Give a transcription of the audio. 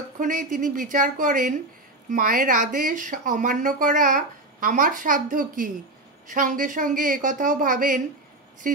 ক্ষণেই তিনি বিচার করেন, মায়ের আদেশ অমান্য করা আমার সাধ্য কি? সঙ্গে সঙ্গে একথাও ভাবেন, শ্রী